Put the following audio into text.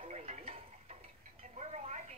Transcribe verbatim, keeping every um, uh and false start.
Three. And where will I be?